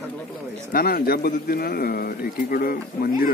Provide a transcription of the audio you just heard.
ना ना, ज्या पद्धतीनं एकीकडं मंदिर.